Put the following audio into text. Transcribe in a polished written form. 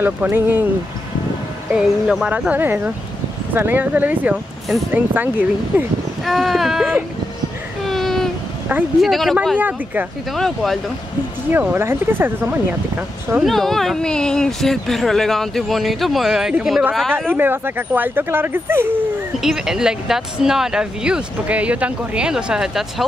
Lo ponen en los maratones, eso. Salen en la televisión, en Thanksgiving. Ah, si tengo Ay, Dios, qué los cuartos. Maniática. Si tengo los cuartos. Ay, Dios, la gente que se hace son maniáticas. Son locas. No, I mean, si el perro es elegante y bonito, pues hay que Y que me va a sacar, y me va a sacar cuarto, claro que sí. Even, like, that's not abuse, porque ellos están corriendo, o sea, that's.